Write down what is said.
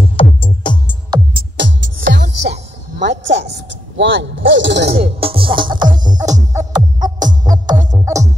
Sound check. Mic test. 1, 2, check.